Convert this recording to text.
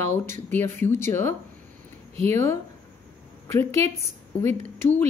About their future. Here, crickets with two